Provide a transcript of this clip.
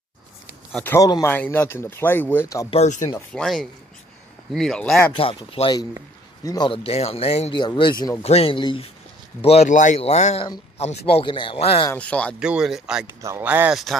I told him I ain't nothing to play with. I burst into flames. You need a laptop to play me. You know the damn name, the original Greenleaf. Bud Light Lime. I'm smoking that lime, so I do it like the last time.